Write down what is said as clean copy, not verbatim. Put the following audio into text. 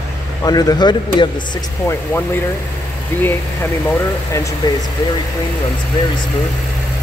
Under the hood, we have the 6.1 liter V8 Hemi motor. Engine bay is very clean, runs very smooth.